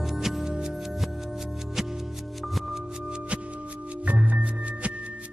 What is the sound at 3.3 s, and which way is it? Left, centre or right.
Music, right.